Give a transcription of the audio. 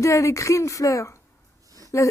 Les Green Fleurs. La